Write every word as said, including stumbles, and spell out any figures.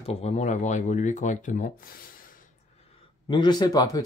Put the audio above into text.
Pour vraiment l'avoir évolué correctement. Donc je sais pas, peut-être.